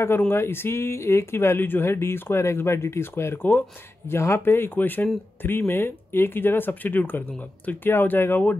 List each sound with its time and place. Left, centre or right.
0.3 s speech: left
4.5 s speech: left